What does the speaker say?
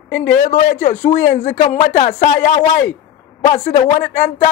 Inda ya zo ya ce su yanzu kan matasa ya waye, ba su da wani ɗan.